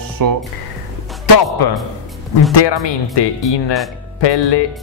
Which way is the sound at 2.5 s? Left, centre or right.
Left.